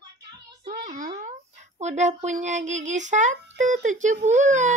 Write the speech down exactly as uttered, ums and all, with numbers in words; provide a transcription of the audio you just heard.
Hmm, udah punya gigi satu tujuh bulan.